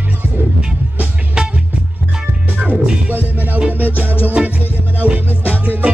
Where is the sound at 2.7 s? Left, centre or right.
Right.